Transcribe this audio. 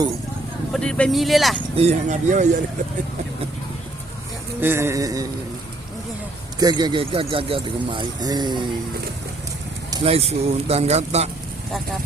ပဒီပဲမီလေးလား။ အေး ငါဒီရရတယ်။ ကဲ ကဲ ကဲ ကဲ ကဲ ကဲ ဒကာမကြီး လိုက်ဆို သံဃာတ သံဃာ